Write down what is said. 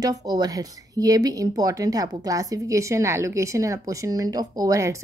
Of overheads, ये भी important है आपको, classification, allocation and apportionment of overheads.